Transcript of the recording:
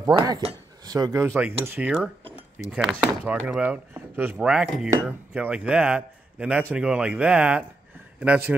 Bracket. So it goes like this here. You can kind of see what I'm talking about. So this bracket here, got it like that, and that's going to go in like that, and that's going